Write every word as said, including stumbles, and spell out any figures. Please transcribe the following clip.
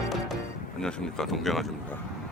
안녕하십니까, 동경아주입니다.